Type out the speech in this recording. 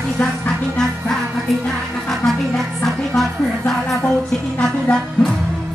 All about she in a that.